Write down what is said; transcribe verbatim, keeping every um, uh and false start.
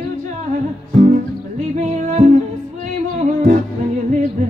Just believe me, life is way more rough when you live.